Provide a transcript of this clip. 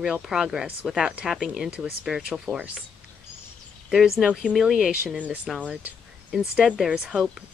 Real progress without tapping into a spiritual force. There is no humiliation in this knowledge. Instead, there is hope.